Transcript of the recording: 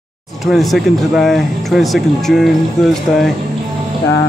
It's the 22nd today, 22nd June, Thursday.